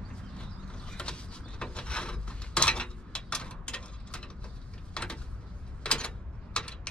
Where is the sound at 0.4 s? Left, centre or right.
Left.